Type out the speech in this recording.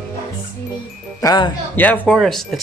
Sleep. Ah, yeah, of course. That's